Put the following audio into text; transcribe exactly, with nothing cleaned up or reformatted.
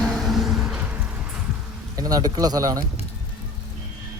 അതിന്റെ നടുക്കുള്ള സ്ഥലമാണ്.